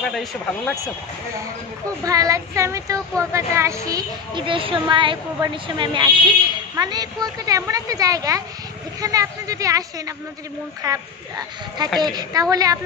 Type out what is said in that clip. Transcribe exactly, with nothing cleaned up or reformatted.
কুয়াকাটা এসে ভালো লাগছে? খুব ভালো লাগছে। আমি তো কুয়াকাটা আসি ঈদের সময়, কোরবানির সময় আমি আসি। মানে কুয়াকাটা এমন একটা জায়গা যেখানে আপনি যদি আসেন, আপনার যদি মন খারাপ থাকে তাহলে আপনার।